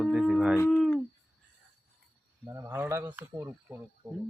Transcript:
দিছি ভাই। মানে ভালোটা করছে, করুক করুক করুক।